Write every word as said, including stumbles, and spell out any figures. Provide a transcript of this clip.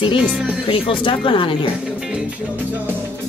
C Ds. Pretty cool stuff going on in here.